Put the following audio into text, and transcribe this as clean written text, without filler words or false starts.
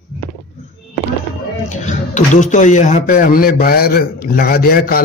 तो दोस्तों यहाँ पे हमने वायर लगा दिया है काला।